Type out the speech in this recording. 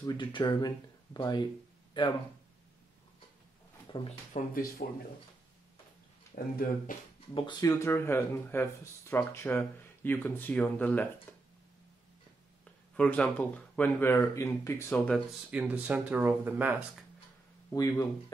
We determine by M from this formula. And the boxFilter have structure you can see on the left. For example, when we're in pixel that's in the center of the mask, we will